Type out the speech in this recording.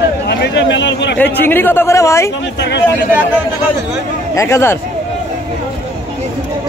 এই চিংড়ি কত করে ভাই? 1000।